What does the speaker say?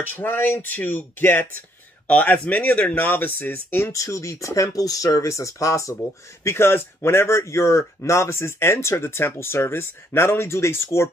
Trying to get as many of their novices into the temple service as possible, because whenever your novices enter the temple service, not only do they score